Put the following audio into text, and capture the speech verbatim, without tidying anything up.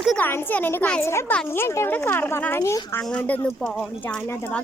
കാണിച്ചു തരാൻ നല്ല ഭംഗിയുണ്ട് ഇവിടെ കാണാൻ. അങ്ങോട്ടൊന്ന് പോകാൻ അഥവാ.